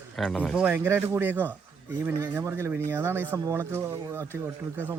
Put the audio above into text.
വേണ്ടെന്ന്. ഇപ്പോൾ ഭയങ്കരമായിട്ട് കൂടിയേക്കുവാ. ഈ ഞാൻ പറഞ്ഞില്ല, മിനിഞ്ഞാന്നാണ് ഈ സംഭവങ്ങളൊക്കെ ഒട്ടുമിക്ക.